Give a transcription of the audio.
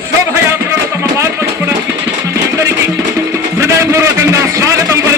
శోభయాత్రలో తమ పాల్పంచుకోవడానికి మీ అందరికీ హృదయపూర్వకంగా స్వాగతం.